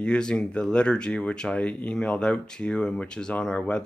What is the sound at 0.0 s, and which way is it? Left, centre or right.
Speech, centre.